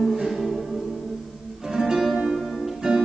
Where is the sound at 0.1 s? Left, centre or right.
Centre.